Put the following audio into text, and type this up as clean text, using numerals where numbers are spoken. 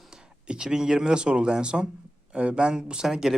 2020'de soruldu en son. Ben bu sene gele